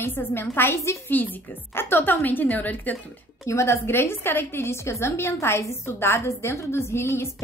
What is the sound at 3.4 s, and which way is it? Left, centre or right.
A woman's voice, left.